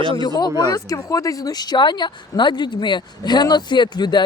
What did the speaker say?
В Я не його обов'язки зобов'язаний. входить знущання над людьми, геноцид людей.